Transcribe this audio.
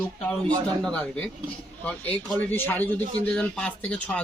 লুকটা আরও স্ট্যান্ডার্ড আসবে, কারণ এই কোয়ালিটির শাড়ি যদি কিনতে যান 5 থেকে 6।